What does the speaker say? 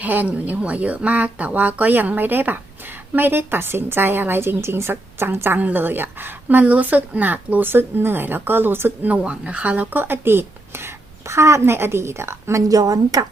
นอยู่ในหัวเยอะมาก แต่ว่าก็ยังไม่ได้แบบ ไม่ได้ตัดสินใจอะไรจริงๆสักจังๆเลยอะ่ะ มันรู้สึกหนักรู้สึกเหนื่อยแล้วก็รู้สึกหน่วงนะคะ แล้วก็อดีต ภาพในอดีตอะ่ะมันย้อนกลับ